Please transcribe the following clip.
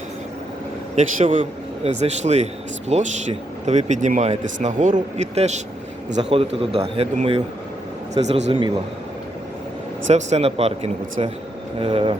Якщо ви зайшли з площі, то ви піднімаєтесь нагору і теж заходите туди. Я думаю, це зрозуміло. Це все на паркінгу. Це